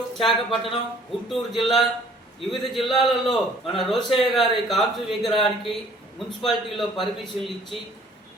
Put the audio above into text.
విశాఖపట్నం, గుంటూరు జిల్లా, వివిధ జిల్లాలలో మన రోశయ్య గారి కాంచు విగ్రహానికి మున్సిపాలిటీలో పర్మిషన్లు ఇచ్చి.